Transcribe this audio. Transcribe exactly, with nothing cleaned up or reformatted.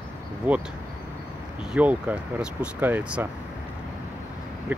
Вот елка распускается.